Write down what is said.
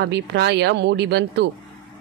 ಅಭಿಪ್ರಾಯ ಮೂಡಿಬಂತು.